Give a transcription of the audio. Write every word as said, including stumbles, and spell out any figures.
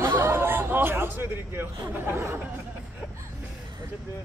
제가 악수해드릴게요. 어쨌든.